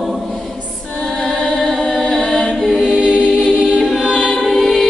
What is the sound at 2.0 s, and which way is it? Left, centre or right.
A capella, centre.